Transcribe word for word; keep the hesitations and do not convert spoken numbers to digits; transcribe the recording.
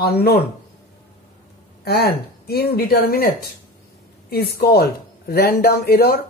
Unknown and indeterminate is called random error.